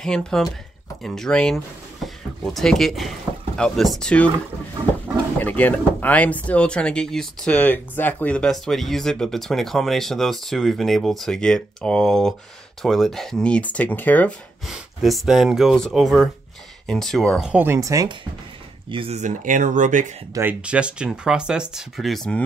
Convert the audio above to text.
Hand pump and drain. We'll take it out this tube. And again, I'm still trying to get used to exactly the best way to use it, but between a combination of those two, we've been able to get all toilet needs taken care of. This then goes over into our holding tank, uses an anaerobic digestion process to produce